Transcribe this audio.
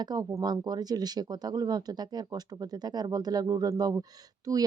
তাকে অপমান করেছিল সে কথাগুলো ভাবতে থাকে আর কষ্ট পেতে থাকে আর বলতে লাগলো, উড়নবাবু তুই।